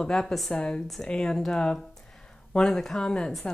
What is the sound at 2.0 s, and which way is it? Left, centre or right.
Speech, centre.